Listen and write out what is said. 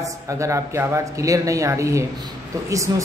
अगर आपकी आवाज़ क्लियर नहीं आ रही है तो इस।